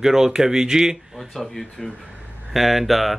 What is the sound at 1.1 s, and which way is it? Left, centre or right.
A man's voice, centre.